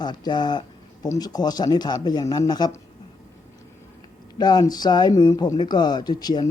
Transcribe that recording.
อาจจะผมขอสันนิษฐานไปอย่างนั้นนะครับ ด้านซ้ายมือผมนี่ก็จะเขียน